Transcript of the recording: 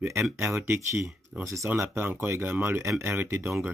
Le MRT key. Donc c'est ça on appelle encore également le MRT dongle.